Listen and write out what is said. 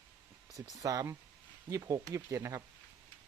13 26 27 นะครับ